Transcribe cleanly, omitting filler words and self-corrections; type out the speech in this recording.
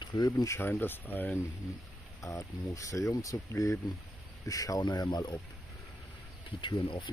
Drüben scheint es eine Art Museum zu geben. Ich schaue nachher mal, ob die Türen offen